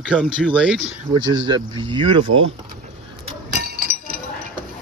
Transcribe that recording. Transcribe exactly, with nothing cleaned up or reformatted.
Come too late, which is beautiful.